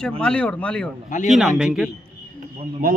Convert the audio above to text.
মালিওর। কি নাম ব্যাংকের?